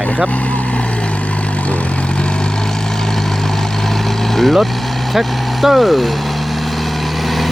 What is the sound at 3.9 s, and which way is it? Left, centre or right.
Vehicle, centre.